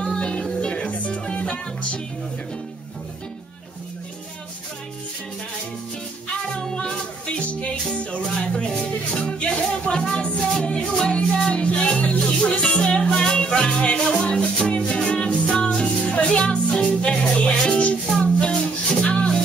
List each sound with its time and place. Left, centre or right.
0.0 s music: left
0.7 s music: left
6.6 s music: centre
7.3 s music: left
8.4 s music: left